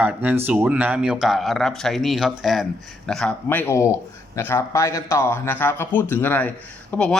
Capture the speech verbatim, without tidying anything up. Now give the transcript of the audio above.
าสเงินศูนย์นะมีโอกาสรับใช้หนี้เขาแทนนะครับไม่โอนะครับไปกันต่อนะครับเขาพูดถึงอะไรเขาบอกว่า